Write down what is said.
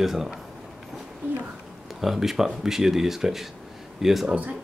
Ears or not? Yeah. Huh? Which part? Which ear did he scratch? Ears or